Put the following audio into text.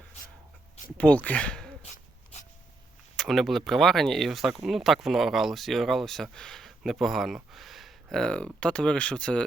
Полки. Вони були приварені, і ось так, ну, так воно оралося, і оралося непогано. Тато вирішив це.